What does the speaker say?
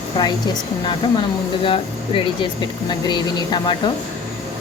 Fry చేసుకున్నాక మనం ముందుగా రెడీ చేసి పెట్టుకున్న గ్రేవీని టమాటో.